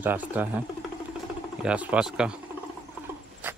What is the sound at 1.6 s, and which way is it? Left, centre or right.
Speech, centre.